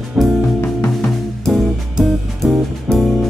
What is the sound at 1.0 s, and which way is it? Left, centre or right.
Music, centre.